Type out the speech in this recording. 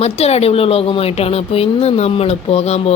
മറ്റൊരു അടിപൊളി വ്ളോഗുമായിട്ടാണ്. അപ്പോൾ ഇന്ന് നമ്മൾ പോകാൻ